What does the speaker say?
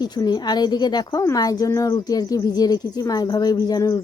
কিছু নেই। আর এদিকে দেখো মায়ের জন্য রুটি আর কি ভিজিয়ে রেখেছি, মায়ের ভাবে ভিজানো রুটি।